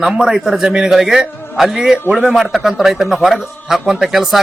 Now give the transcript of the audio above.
ನಮ್ಮ ರೈತರ ಜಮೀನುಗಳಿಗೆ ಅಲ್ಲಿ ಉಳುಮೆ ಮಾಡ್ತಕ್ಕಂಥ ರೈತರನ್ನ ಹೊರಗೆ ಹಾಕುವಂತ ಕೆಲಸ.